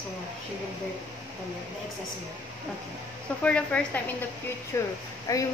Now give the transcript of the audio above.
So she will burp the milk, the excess milk. Okay. So for the first time in the future, are you